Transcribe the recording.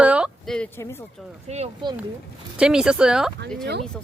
네, 재밌었죠. 재미없었는데요? 재미있었어요? 네, 재밌었어요.